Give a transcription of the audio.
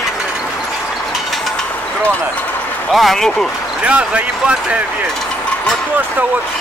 Дрона. А, ну. Бля, заебатая вещь. Вот то, что вот.